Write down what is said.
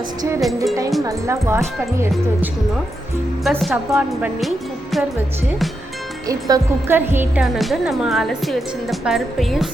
First 2 time நல்லா wash பண்ணி எடுத்து வச்சுக்கணும். இப்போ ஸ்டவ் ஆன் பண்ணி குக்கர் வச்சு, இப்போ குக்கர் ஹீட் ஆனதும் நம்ம அலசி வச்சிருந்த பருப்பையும்.